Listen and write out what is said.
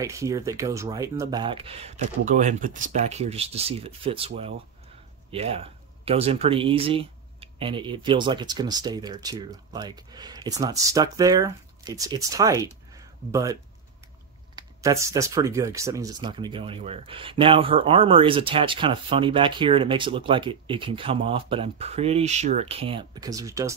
Here that goes right in the back. In fact, we'll go ahead and put this back here just to see if it fits well. Yeah, goes in pretty easy, and it feels like it's going to stay there too. Like, it's not stuck there. It's tight, but that's pretty good because that means it's not going to go anywhere. Now, her armor is attached kind of funny back here, and it makes it look like it can come off, but I'm pretty sure it can't because there does